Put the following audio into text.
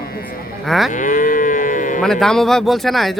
হ্যাঁ, মানে দাম ওভাবে বলছে না, এই।